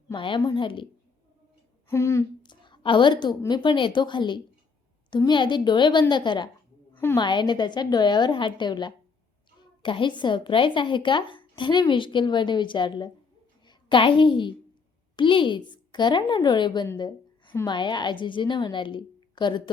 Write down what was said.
माया म्हणाली. आवर तू, मी पण येतो खाली. तुम्ही आधी डोळे बंद करा. मायाने त्याच्या डोळ्यावर हात ठेवला. काही सरप्राईज आहे का? त्याने मिश्किलपणे विचारलं. काहीही, प्लीज करा ना डोळे बंद. माया आजीजीनं म्हणाली. करतो.